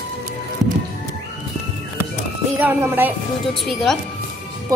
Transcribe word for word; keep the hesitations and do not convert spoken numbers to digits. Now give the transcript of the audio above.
ഇതാണ് നമ്മുടെ Bluetooth speaker.